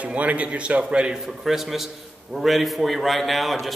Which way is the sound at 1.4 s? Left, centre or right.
Centre.